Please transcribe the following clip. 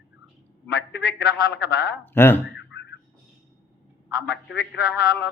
మట్టి విగ్రహాలు కదా, ఆ మట్టి విగ్రహాల.